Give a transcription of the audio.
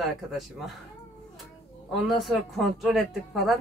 Arkadaşıma. Ondan sonra kontrol ettik falan.